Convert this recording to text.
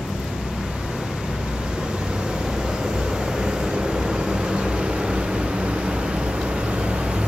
(no speech)